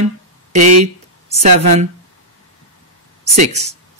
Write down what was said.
8 7 6.